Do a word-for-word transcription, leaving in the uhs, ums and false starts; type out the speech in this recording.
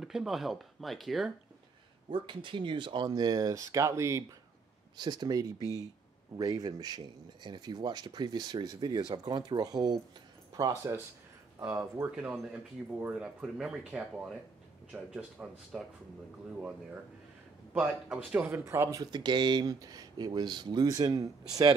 To Pinball Help, Mike here. Work continues on this Gottlieb System eighty B Raven machine. And if you've watched the previous series of videos, I've gone through a whole process of working on the M P U board, and I put a memory cap on it, which I've just unstuck from the glue on there. But I was still having problems with the game. It was losing settings.